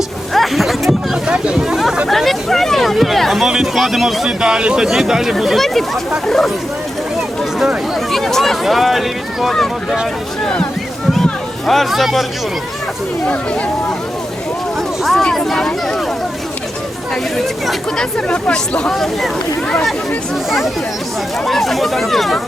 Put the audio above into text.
А ми відходимо всі далі, тоді далі будуть. Далі відходимо, далі ще. Аж за бордюру. Ти куди сама пішла? Йдемо там.